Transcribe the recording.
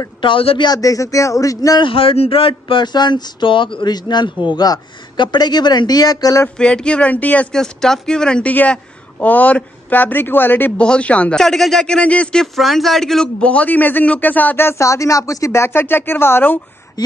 Trouser भी आप देख सकते हैं, original 100% stock original होगा। कपड़े की वारंटी है, कलर फेड की वारंटी है, इसके स्टफ की वारंटी है और फैब्रिक की क्वालिटी बहुत शानदार। आर्टिकल चेक करें जी, इसकी फ्रंट साइड की लुक बहुत ही अमेजिंग लुक के साथ है। साथ ही मैं आपको इसकी back side check करवा रहा हूँ।